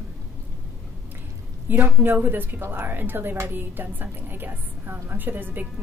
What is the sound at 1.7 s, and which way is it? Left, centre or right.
A woman's voice, right.